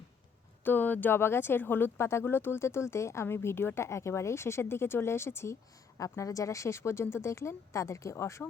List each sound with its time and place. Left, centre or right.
0.6 s speech: centre